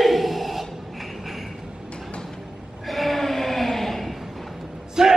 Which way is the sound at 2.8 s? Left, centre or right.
Centre.